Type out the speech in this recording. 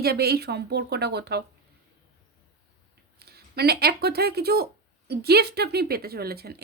যাবে এই সম্পর্কটা কোথাও। মানে এক কথায় কিছু গিফট আপনি পেতে চলেছেন।